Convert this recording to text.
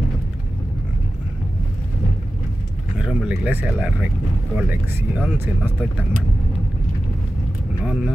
Rumbo a la iglesia, la Recolección, si no estoy tan mal. No.